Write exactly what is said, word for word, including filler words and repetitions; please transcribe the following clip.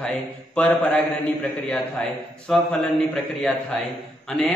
થાય, પરપરાગણની પ્રક્રિયા થાય, સ્વફલનની પ્રક્રિયા થાય અને.